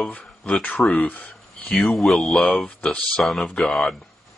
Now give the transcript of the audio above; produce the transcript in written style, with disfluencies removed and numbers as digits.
The truth, you will love the Son of God.